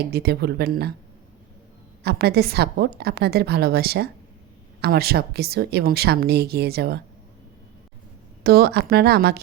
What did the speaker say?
দিতে ভুলবেন না। আপনাদের সাপোর্ট, আপনাদের ভালোবাসা আমার সব কিছু এবং সামনে এগিয়ে যাওয়া। তো আপনারা আমাকে।